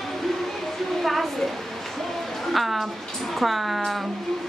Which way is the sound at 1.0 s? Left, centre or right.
Centre.